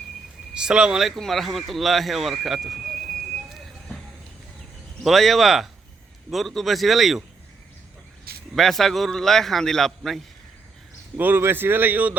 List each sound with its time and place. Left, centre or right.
0.5 s speech: centre
1.1 s speech: centre
5.0 s speech: centre
8.5 s speech: centre
11.2 s a man's voice: right